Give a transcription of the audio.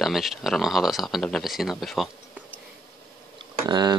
Damaged. I don't know how that's happened, I've never seen that before.